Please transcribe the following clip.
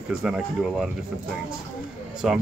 Because then I can do a lot of different things. So I'm